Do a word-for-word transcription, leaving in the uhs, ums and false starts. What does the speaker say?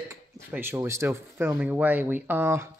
Let's make sure we're still filming away. We are.